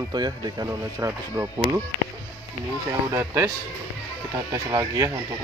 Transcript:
Untuk ya Decanola 120. Ini saya udah tes, kita tes lagi ya untuk